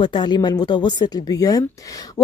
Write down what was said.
والتعليم المتوسط البيام.